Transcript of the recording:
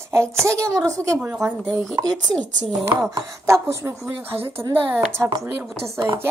액체 괴물을 소개해보려고 하는데요. 이게 1층, 2층이에요. 딱 보시면 구분이 가실 텐데 잘 분리를 못했어요, 이게.